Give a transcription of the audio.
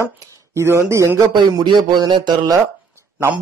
இது வந்து எங்க போய் முடிய போகுதுன்னே தெரில. நம்ம.